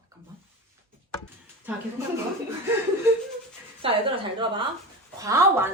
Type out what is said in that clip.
잠깐만. 자, 계속 할게요. 자, 얘들아 잘 들어봐. 과완.